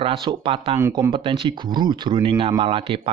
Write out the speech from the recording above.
Rasuk patang kompetensi guru jroning ngamalake.